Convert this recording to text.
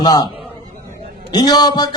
ఇంకో పక్క.